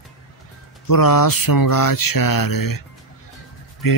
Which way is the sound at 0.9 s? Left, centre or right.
Left.